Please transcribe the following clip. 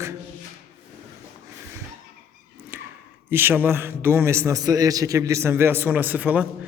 İnşallah doğum esnası eğer çekebilirsem veya sonrası falan.